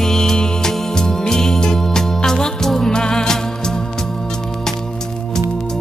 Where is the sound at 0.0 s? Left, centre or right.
Centre.